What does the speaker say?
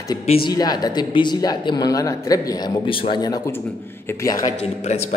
A tɛ bezi la, a da tɛ bezi la, a tɛ mankan na, très bien. A ye mobili sɔrɔ, a ɲɛna kojugu. Et puis a ka jɛn ni principal.